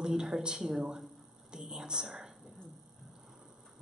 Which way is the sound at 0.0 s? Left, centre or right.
Right.